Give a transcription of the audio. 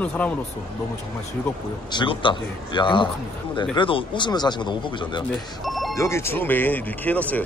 사람으로서 너무 정말 즐겁고요. 즐겁다. 네. 야, 행복합니다. 네. 그래도 웃으면서 하신 거 너무 보기 좋네요. 네. 여기 주 메인이 리키에너스예요.